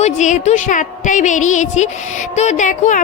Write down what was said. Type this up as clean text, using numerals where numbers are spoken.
যেহেতু 7টায় বেরিয়েছি, তো দেখো।